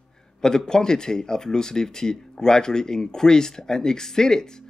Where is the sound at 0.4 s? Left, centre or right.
Centre.